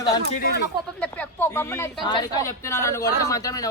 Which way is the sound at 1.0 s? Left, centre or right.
Centre.